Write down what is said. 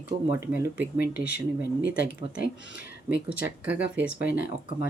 మీకు మొటిమలు, పిగ్మెంటేషన్ ఇవన్నీ తగ్గిపోతాయి. మీకు చక్కగా ఫేస్ పైన ఒక్క.